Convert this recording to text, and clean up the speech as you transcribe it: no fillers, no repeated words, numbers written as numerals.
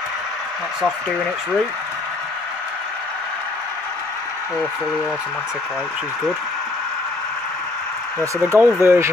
That's off doing its route. All fully automatic, which is good. Yeah, so the gold version.